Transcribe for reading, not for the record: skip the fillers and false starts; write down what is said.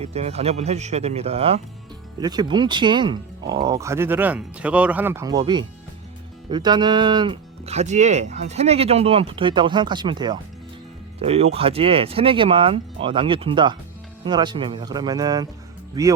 때문에 단엽은 해주셔야 됩니다. 이렇게 뭉친 가지들은 제거를 하는 방법이, 일단은 가지에 한 3, 4개 정도만 붙어 있다고 생각하시면 돼요. 이 가지에 3, 4개만 남겨둔다 생각하시면 됩니다. 그러면은 위에